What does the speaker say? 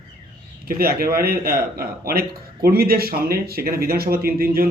কিন্তু একেবারে অনেক কর্মীদের সামনে সেখানে বিধানসভা তিনজন।